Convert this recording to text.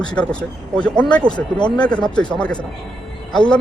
স্বীকার করছে, ও যে অন্যায় করছে, তুমি অন্যায়ের কাছে মাপ চাইছো, আমার কাছে না। আল্লাহ।